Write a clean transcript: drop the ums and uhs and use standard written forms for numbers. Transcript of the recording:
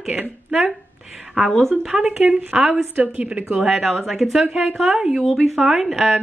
No, I wasn't panicking. I was still keeping a cool head. I was like, it's okay, Claire, you will be fine.